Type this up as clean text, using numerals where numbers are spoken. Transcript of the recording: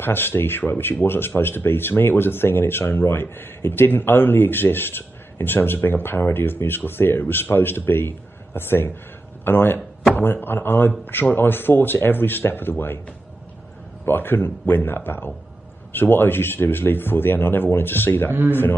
Pastiche, right, which it wasn't supposed to be. To me, it was a thing in its own right. It didn't only exist in terms of being a parody of musical theatre. It was supposed to be a thing. And I fought it every step of the way, but I couldn't win that battle. So what I was used to do was leave before the end. I never wanted to see that finish.